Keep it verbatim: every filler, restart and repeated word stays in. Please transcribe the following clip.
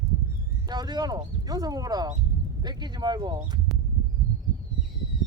야, 어디 가노? 여기서 먹어라. 뺏기지 말고.